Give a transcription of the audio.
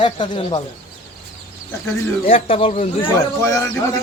একটা দিবেন বাল্ব। একটা দিলে। একটা বাল্ব 200। কয়লার মধ্যে।